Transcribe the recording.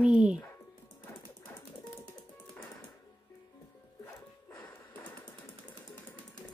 Me.